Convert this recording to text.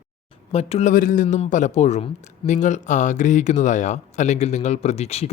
മറ്റുള്ളവരിൽ നിന്നും പലപ്പോഴും നിങ്ങൾ ആഗ്രഹിക്കുന്നതായ അല്ലെങ്കിൽ നിങ്ങൾ പ്രതീക്ഷിക്കുന്ന.